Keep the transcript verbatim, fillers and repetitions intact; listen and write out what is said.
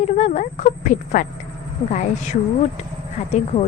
বাবা খুব ফিটফাট, গায়ে স্যুট, হাতে ঘড়ি।